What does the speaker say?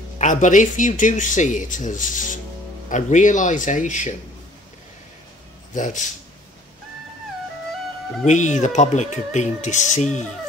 But if you do see it as a realization that we, the public, have been deceived.